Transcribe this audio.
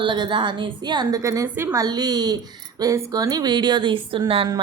కదా అనేసి, అందుకనేసి మళ్ళీ వేసుకొని వీడియో తీస్తున్నాను.